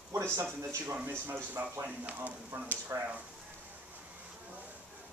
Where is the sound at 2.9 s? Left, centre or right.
Right.